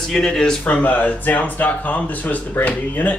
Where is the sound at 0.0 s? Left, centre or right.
Centre.